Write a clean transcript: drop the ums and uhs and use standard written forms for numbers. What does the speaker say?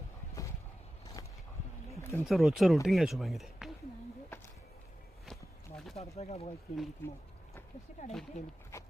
त्यांचं रोजचं रुटीन आहे शुभांगी ते. भाजी काढताय का बघा पेंडी तुम्हाला? कशी काढायची?